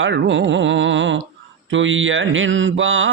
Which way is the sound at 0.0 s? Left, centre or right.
Right.